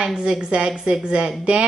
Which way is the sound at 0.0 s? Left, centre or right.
Centre.